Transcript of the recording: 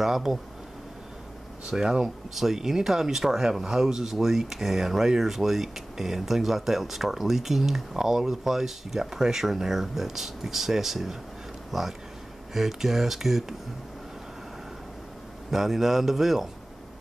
Drybel. See, I don't see, anytime you start having hoses leak and radiators leak and things like that start leaking all over the place, you got pressure in there that's excessive, like head gasket, 99 DeVille.